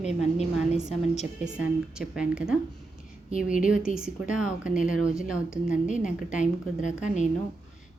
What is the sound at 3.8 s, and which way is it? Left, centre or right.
Speech, centre.